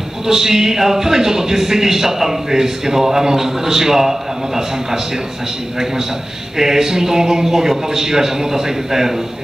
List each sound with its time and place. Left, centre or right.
0.3 s a man's voice: centre
6.6 s a man's voice: centre